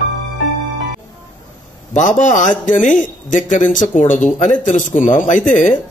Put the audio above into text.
బాబా ఆజ్ఞని ధిక్కరించకూడదు అని తెలుసుకున్నాం. అయితే